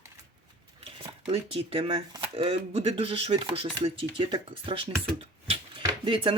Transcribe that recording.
Летітиме. Буде дуже швидко щось летіти. Є так страшний суд. Дивіться,